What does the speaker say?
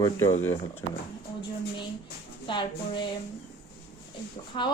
ওয়েটটা হচ্ছে না। ওজন নেই। তারপরে এই তো খাওয়া।